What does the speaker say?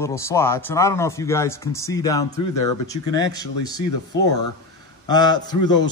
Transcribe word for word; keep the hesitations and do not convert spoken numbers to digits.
Little slots, and I don't know if you guys can see down through there, but you can actually see the floor uh, through those.